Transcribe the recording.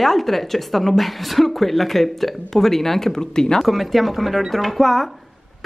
Le altre, cioè, stanno bene, solo quella che, cioè, poverina, è anche bruttina. Scommettiamo che me lo ritrovo qua.